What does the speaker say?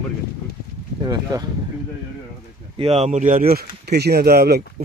Evet bak. Yağmur yağıyor. Peşine daha böyle.